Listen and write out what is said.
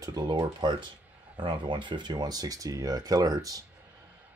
To the lower part, around 150, 160 kilohertz.